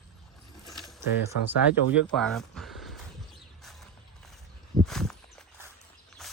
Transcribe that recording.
แต่ฝั่งซ้ายจะออกเยอะกว่าครับ